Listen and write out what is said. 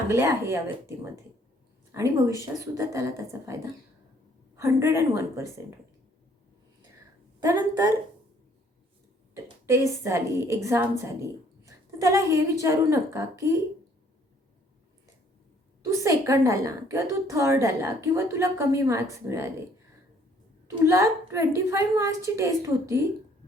चांगले आहे या व्यक्तीमध्ये आणि भविष्यातसुद्धा त्याला त्याचा फायदा 101% होईल. त्यानंतर टेस्ट झाली, एक्झाम झाली, तर त्याला हे विचारू नका की तू सेकंड आला किंवा तू थर्ड आला किंवा तुला कमी मार्क्स मिळाले. तुला 25 मार्क्सची टेस्ट होती.